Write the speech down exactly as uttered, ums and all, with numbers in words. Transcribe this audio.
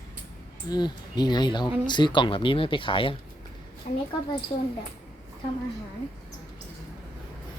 เออนี่ไงเราซื้อกล่องแบบนี้ไม่ไปขายอ่ะ อันนี้ก็เป็นโซนแบบทำอาหาร